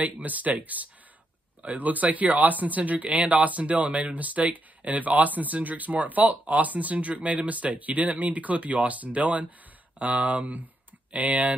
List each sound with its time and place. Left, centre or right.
0.0 s speech: right